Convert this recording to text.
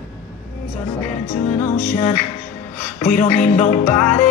Turn the bed into an ocean. We don't need nobody.